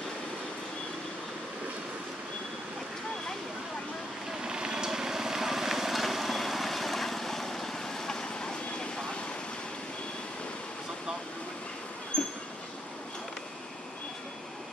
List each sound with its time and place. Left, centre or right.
4.4 s vehicle: centre
12.1 s train: left